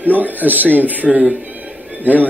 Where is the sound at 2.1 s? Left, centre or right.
Right.